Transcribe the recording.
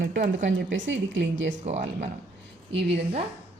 అందుకని చెప్పేసి ఇది క్లీన్ చేసుకోవాలి మనం ఈ విధంగా.